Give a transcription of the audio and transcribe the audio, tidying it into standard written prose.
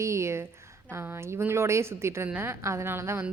இவங்களோடயே சுற்றிட்டு இருந்தேன். அதனால தான் வந்து.